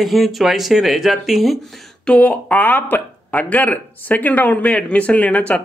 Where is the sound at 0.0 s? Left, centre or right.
Centre.